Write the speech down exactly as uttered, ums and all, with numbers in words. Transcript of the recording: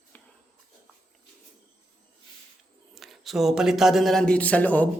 So, palitada na lang dito sa loob.